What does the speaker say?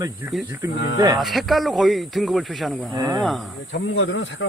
1등급인데 아, 색깔로 거의 등급을 표시하는구나. 예, 전문가들은 색깔.